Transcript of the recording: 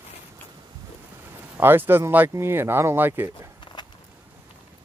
Ice doesn't like me, and I don't like it.